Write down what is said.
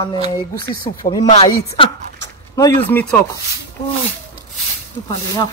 And egusi soup for me, ma eat. Ah, no use me talk. Oh, do pounded yam.